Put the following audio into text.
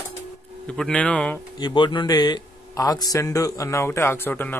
ఇప్పుడు నేను ఈ బోర్డు నుండి ఆక్స్ సెండ్ అన్న ఒకటి, ఆక్స్ అవుట్ అన్న.